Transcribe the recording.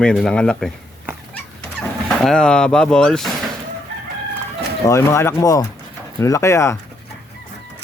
May nanganak eh. Ay, Bubbles. Oh, yung mga anak mo. Ang lalaki ah.